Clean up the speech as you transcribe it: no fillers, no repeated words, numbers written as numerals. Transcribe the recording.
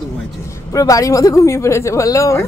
পুরো বাড়ির মতো ঘুমিয়ে পড়েছে বলো।